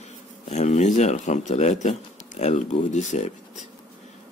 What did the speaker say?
أهم ميزة رقم 3 الجهد ثابت.